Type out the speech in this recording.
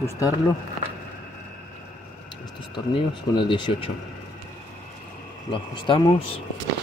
Ajustarlo, estos tornillos con el 18. Lo ajustamos.